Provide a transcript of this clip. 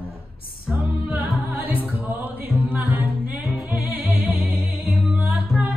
Somebody's calling my name.